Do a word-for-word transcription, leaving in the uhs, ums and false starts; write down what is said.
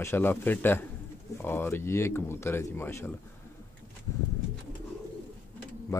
माशाल्लाह फिट है। और ये कबूतर है जी माशाल्लाह।